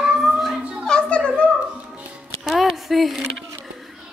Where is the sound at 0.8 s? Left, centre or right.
Centre.